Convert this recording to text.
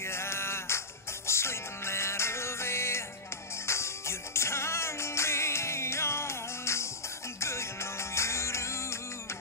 Sleeping out of it. You turn me on, girl, you know you do.